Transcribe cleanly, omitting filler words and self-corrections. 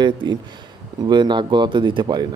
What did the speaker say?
নাক গলাতে দিতে পারি না।